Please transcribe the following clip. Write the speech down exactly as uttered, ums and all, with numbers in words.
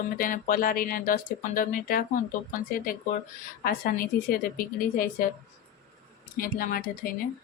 તમે તેને પલાળીને દસથી પંદર મિનિટ રાખો ને તો પણ છે તે ગોળ આસાનીથી છે તે પીગળી જાય છે, એટલા માટે થઈને.